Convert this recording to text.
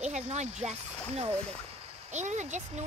It has not just snowed. Even if it just snowed.